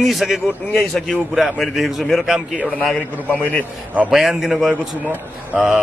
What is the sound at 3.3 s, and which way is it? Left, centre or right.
Speech, left.